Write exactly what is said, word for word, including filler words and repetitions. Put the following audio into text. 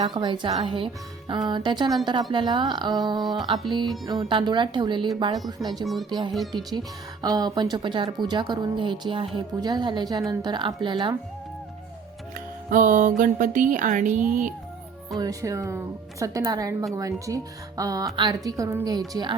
दाखवायचा आहे. त्याच्यानंतर आपल्याला आपली तांदुळात ठेवलेली बाळकृष्णाची मूर्ती आहे तिची पंचोपचार पूजा करून घ्यायची आहे. पूजा झाल्याच्या नंतर आपल्याला गणपती आणि सत्यनारायण भगवानची आरती करून घ्यायची आहे.